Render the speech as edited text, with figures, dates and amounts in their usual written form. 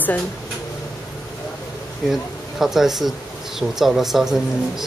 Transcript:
生？因为他在世所造的杀生。